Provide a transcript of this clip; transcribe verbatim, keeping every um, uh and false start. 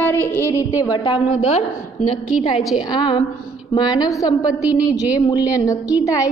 એ રીતે વટાવનો દર નક્કી થાય છે. આમ માનવ સંપત્તિને જે મૂલ્ય નક્કી થાય.